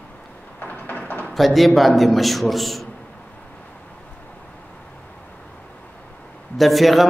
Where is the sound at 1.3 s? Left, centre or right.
Centre.